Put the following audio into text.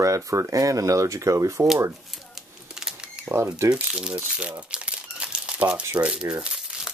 Bradford, and another Jacoby Ford. A lot of dupes in this box right here.